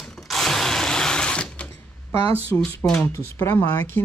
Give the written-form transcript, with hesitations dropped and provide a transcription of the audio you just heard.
Passo os pontos para a máquina.